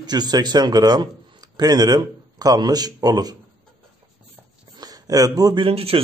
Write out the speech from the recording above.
380 gram peynirim kalmış olur. Evet, bu birinci çözüm.